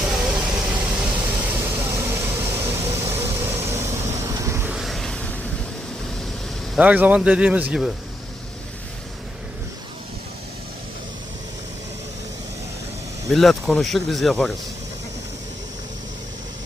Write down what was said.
Her zaman dediğimiz gibi. Millet konuşur, biz yaparız.